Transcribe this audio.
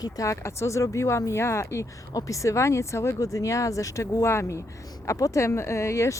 I tak, a co zrobiłam ja i opisywanie całego dnia ze szczegółami. A potem jeszcze.